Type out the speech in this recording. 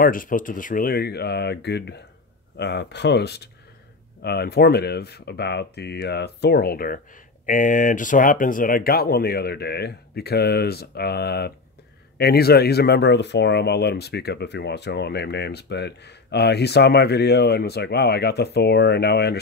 I just posted this really good post, informative about the Thorholder, and just so happens that I got one the other day because and he's a member of the forum. I'll let him speak up if he wants to. I won't name names, but he saw my video and was like, "Wow, I got the Thor, and now I